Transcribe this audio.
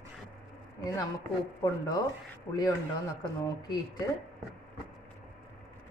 ഇനി നമുക്ക് ഉപ്പുണ്ടോ പുളിയുണ്ടോ എന്നൊക്കെ നോക്കിയിട്ട്.